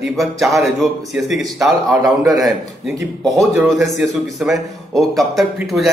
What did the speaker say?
दीपक चाहर है जो सीएसके के स्टार ऑलराउंडर है, जिनकी बहुत जरूरत है सीएसके इस समय, वो कब तक फिट हो जाए।